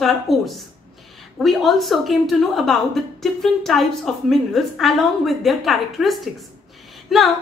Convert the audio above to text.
Are ores. We also came to know about the different types of minerals along with their characteristics. Now,